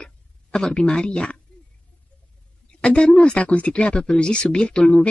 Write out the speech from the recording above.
Vorbi Maria. Dar nu asta constituia propriu-zis subiectul nuvelei.